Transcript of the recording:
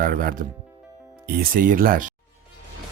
Verdim. İyi seyirler.